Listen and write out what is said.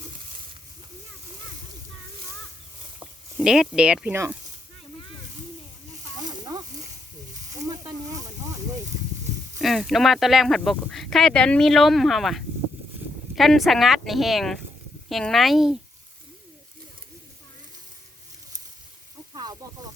แดดแดดพี่น้อง เนาะ ลงมาตอนนี้มันฮ้อนเว้ย ลงมาตอนแรกผัดบอกใครแต่มันมีลมฮะวะ ท่านสงัดนี่แหงแหงใน เอาข่าวบอกเขาว่า